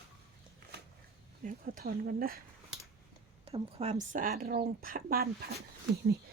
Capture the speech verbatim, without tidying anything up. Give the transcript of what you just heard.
เดี๋ยวขอถอนก่อนนะ ทำความสะอาดโรงพักบ้านพักนี่นี่